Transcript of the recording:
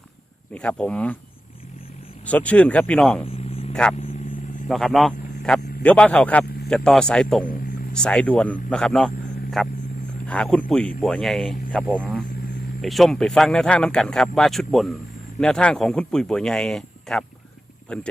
นี่ครับผม สดชื่นครับพี่น้องครับ เนาะครับเนาะครับเดี๋ยวบ้าวเฒ่าครับจะต่อสายตรงสายด่วนนะครับเนาะครับ หาคุณปุ๋ยบัวใหญ่ครับผม ไปชมไปฟังแนวทางน้ำกันครับว่าชุดบนแนวทางของคุณปุ๋ยบัวใหญ่ครับ เพิ่นจะ